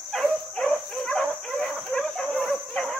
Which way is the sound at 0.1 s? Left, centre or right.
Centre.